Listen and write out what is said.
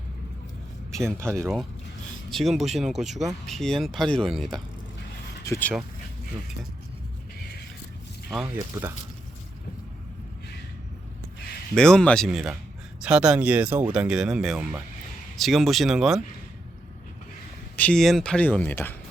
PN815. 지금 보시는 고추가 PN815입니다. 좋죠? 이렇게. 아, 예쁘다. 매운맛입니다. 4단계에서 5단계 되는 매운맛. 지금 보시는 건 PN815입니다.